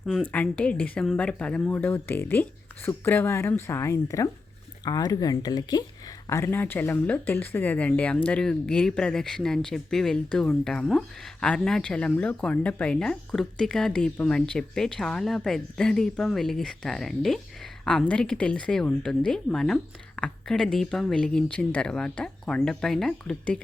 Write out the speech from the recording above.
అంటే డిసెంబర్ 13వ తేదీ శుక్రవారం సాయంత్రం 6 గంటలకి అరుణాచలంలో తెలుసు కదండి, అందరూ గిరి ప్రదక్షిణ అని చెప్పి వెళ్తూ ఉంటాము. అరుణాచలంలో కొండపైన కృత్తికా దీపం అని చెప్పి చాలా పెద్ద దీపం వెలిగిస్తారండి. అందరికీ తెలిసే ఉంటుంది. మనం అక్కడ దీపం వెలిగించిన తర్వాత కొండపైన కృత్తికా.